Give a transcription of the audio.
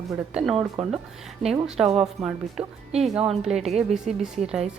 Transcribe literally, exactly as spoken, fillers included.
ಬಿಡುತ್ತೆ. ನೋಡಿಕೊಂಡು ನೀವು ಸ್ಟವ್ ಆಫ್ ಮಾಡಿಬಿಟ್ಟು ಈಗ ಒಂದು ಪ್ಲೇಟಿಗೆ ಬಿಸಿ ಬಿಸಿ ರೈಸ್.